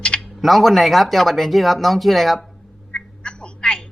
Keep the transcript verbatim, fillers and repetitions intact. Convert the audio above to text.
น้องคนไหนครับจะเอาบัตรเปลี่ยนชื่อครับ น้องชื่ออะไรครับ ครับผมไก่